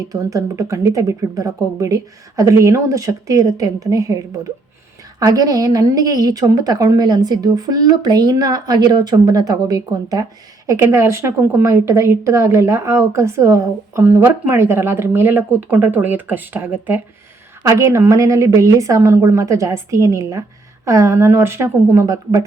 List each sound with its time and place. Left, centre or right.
0.0 s speech: right
5.2 s a woman's voice: right
10.8 s a woman's voice: right
17.6 s a woman's voice: right